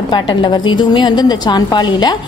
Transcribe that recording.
பேட்டர்னில் வருது. இதுவுமே வந்து இந்த சான்பாலியில்.